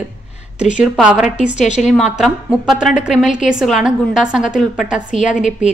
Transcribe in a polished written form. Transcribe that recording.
തൃശൂർ പാവറട്ടി സ്റ്റേഷനിൽ മാത്രം 32 ക്രിമിനൽ കേസുകളാണ് ഗുണ്ടാ സംഘത്തിൽ ഉൾപ്പെട്ട സിയാദിന്റെ പേരിൽ.